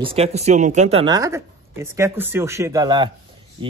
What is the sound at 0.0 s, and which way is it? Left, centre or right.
Speech, centre.